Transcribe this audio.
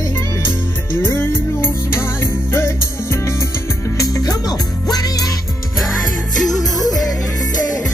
There ain't no smiling face. Come on, where they at? Right into the way.